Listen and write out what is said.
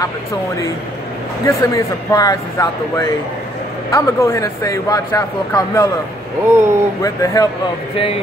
Opportunity. Get some of these surprises out the way. I'm gonna go ahead and say watch out for Carmella. Oh, with the help of James.